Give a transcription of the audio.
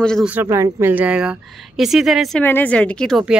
मुझे दूसरा प्लांट मिल जाएगा। इसी तरह से मैंने जेड की टोपियरी।